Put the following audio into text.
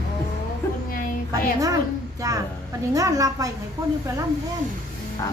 โอ้ ฝุ่นไง บัดนี้งาน จ้า บัดนี้งานรับไว้ให้คนอื่นไปลำแทน